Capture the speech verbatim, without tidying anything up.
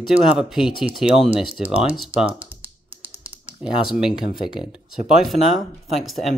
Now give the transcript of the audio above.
We do have a P T T on this device, but it hasn't been configured. So bye for now. Thanks to M.